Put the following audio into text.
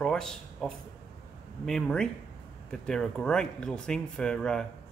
Price off memory, but they're a great little thing for